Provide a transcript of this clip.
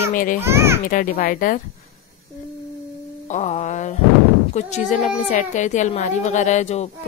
मेरा डिवाइडर और कुछ चीज़ें मैं अपनी सेट करी थी, अलमारी वगैरह जो।